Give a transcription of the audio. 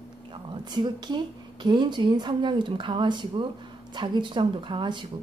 지극히 개인주의인 성향이 좀 강하시고 자기 주장도 강하시고.